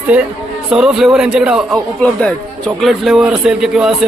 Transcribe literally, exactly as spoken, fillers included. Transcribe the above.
ते सर्व फ्लेवर यांच्याकडे अ- उपलब्ध आहेत. चॉकलेट फ्लेवर असेल की किंवा असेल.